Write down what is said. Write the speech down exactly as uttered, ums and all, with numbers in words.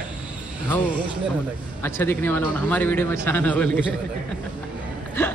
हो, अच्छा दिखने वाला हूँ, हमारे वीडियो में अच्छा आना बोल के.